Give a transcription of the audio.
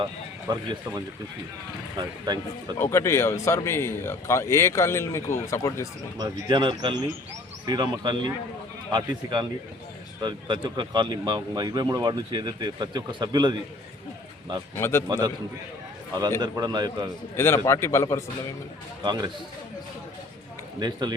Work చేస్తామని చెప్పేసి thank you. ఒకటి సార్, మీ ఏ కాలనీలు మీకు సపోర్ట్ చేస్తున్నారు? మా Vidyanagar colony, Srirama colony, RTC colony, ప్రతి ఒక్క కాలనీ మా 23 వార్డు నుంచి ఏదైతే ప్రతి ఒక్క సభ్యులది నాకు మద్దతు మద్దతు ఉంది. వాళ్ళందరూ కూడా నా యొక్క ఏదైనా పార్టీ బలపరుస్తుందా మిమ్మల్ని? కాంగ్రెస్ నేషనల్.